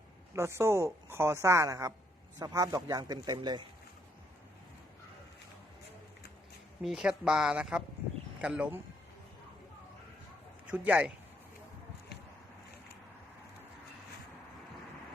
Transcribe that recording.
รถโซ่คอซ่านะครับ สภาพดอกยางเต็มๆเลย มี crash bar นะครับ กันล้ม ชุดใหญ่